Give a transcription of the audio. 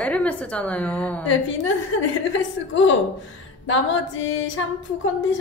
에르메스잖아요. 네, 비누는 에르메스고 나머지 샴푸, 컨디셔너.